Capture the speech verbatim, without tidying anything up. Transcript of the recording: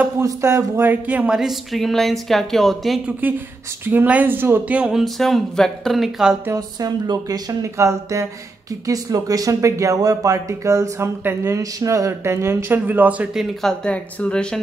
पूछता है वो है कि हमारी स्ट्रीमलाइंस क्या क्या होती हैं, क्योंकि स्ट्रीमलाइंस जो होती हैं उनसे हम वेक्टर निकालते हैं, उससे हम लोकेशन निकालते हैं कि किस लोकेशन पे गया हुआ है पार्टिकल्स, हम tangential tangential velocity निकालते हैं, एक्सेलरेशन।